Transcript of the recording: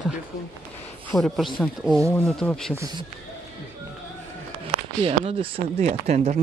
40%. О, ну это вообще как. Yeah, no, this, yeah, tender.